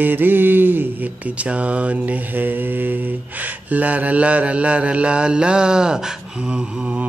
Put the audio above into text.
मेरी एक जान है। ला ला ला ला ला ला।